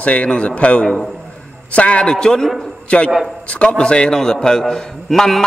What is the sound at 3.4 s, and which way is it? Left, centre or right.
A man's voice, left.